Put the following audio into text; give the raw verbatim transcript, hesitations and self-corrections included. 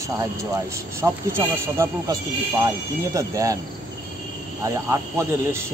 সাহায্য আইসে, সব কিছু আমরা সদাপ্রভুর কাছ থেকে পাই, তিনি এটা দেন। আর আট পদের লেশ।